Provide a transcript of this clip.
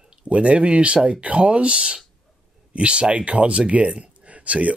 Whenever you say cos, you say cos again. So you